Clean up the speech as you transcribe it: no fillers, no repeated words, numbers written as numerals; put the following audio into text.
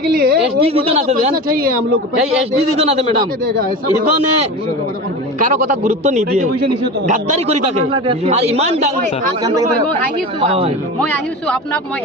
SD যিজন আছে যেন, এই SD যিজন আছে মেডাম, এইজনে কাৰো কথাত গুৰুত্ব নিদিয়ে, গাদ্দাৰি কৰি থাকে। আৰু ইমান ডাঙৰ মই আহিছো, আপোনাক মই।